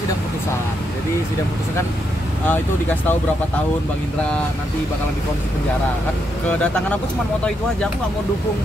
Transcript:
Sidang putusan. Jadi sidang putusan kan itu dikasih tahu berapa tahun Bang Indra nanti bakalan divonis di penjara. Kan kedatangan aku cuma mau tahu itu aja. Aku nggak mau dukung.